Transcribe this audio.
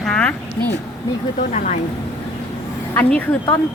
คะนี่คือต้นอะไร อันนี้คือต้น